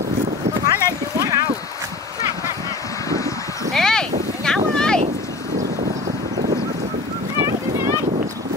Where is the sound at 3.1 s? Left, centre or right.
Left.